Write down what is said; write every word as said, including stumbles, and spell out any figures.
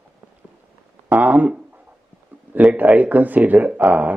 Arm, let I consider R.